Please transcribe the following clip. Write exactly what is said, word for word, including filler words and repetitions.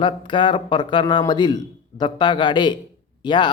बलात्कार प्रकरणामधील दत्ता गाडे या.